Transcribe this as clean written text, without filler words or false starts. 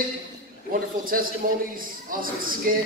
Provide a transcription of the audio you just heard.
Wonderful testimonies, awesome skit.